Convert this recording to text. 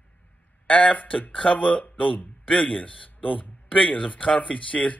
Have to cover those billions of counterfeit shares.